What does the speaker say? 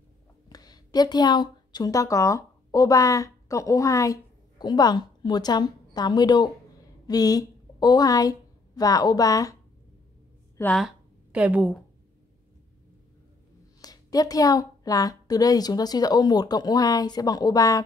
Tiếp theo, chúng ta có O3 cộng O2 cũng bằng 180 độ vì O2 và O3 là kề bù. Tiếp theo là từ đây thì chúng ta suy ra O1 cộng O2 sẽ bằng O3.